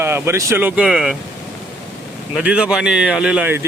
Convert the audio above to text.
बरेचसे लोक नदीचं पाणी आलेलं आहे.